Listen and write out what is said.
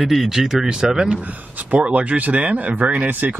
G37 Sport Luxury Sedan, very nicely equipped.